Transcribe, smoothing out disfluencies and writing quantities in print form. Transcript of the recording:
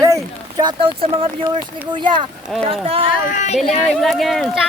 Hey, shoutout sa mga viewers ni Kuya. Shoutout! Billy Oy Vlogger.